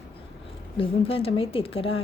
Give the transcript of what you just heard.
หรือเพื่อนๆจะไม่ติดก็ได้